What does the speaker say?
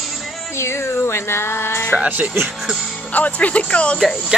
You and I. Trashy. Oh, it's really cold.